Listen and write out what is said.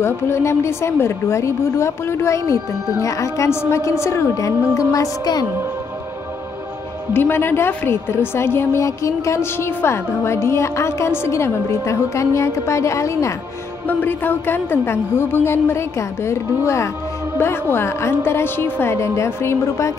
26 Desember 2022 ini tentunya akan semakin seru dan menggemaskan. Di mana Dafri terus saja meyakinkan Syifa bahwa dia akan segera memberitahukannya kepada Alina, memberitahukan tentang hubungan mereka berdua, bahwa antara Syifa dan Dafri merupakan